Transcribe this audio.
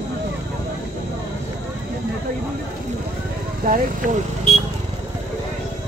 Direct port.